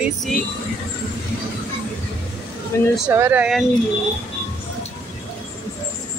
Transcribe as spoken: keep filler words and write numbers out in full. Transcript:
الرئيسي من الشوارع يعني.